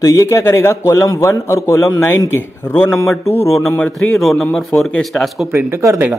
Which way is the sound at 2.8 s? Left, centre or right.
Left.